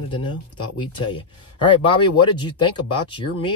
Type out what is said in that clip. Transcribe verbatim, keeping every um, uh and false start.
To know, thought we'd tell you. All right, Bobby, what did you think about your meal?